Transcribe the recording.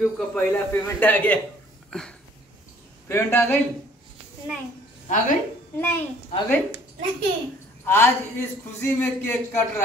YouTube का पहला payment आ गया। पेमेंट आ गई? नहीं। आ गई? नहीं। आ गई? नहीं। आज इस खुशी में केक कट रहा।